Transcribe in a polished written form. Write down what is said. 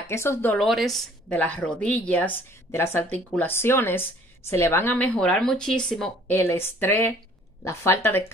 Que esos dolores de las rodillas, de las articulaciones, se le van a mejorar muchísimo, el estrés, la falta de